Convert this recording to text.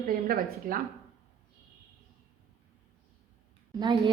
ஃப்ளேமில் வச்சுக்கலாம். நான்